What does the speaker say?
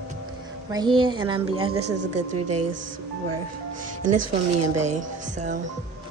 Right here, and this is a good 3 days worth. And this for me and Bae, so.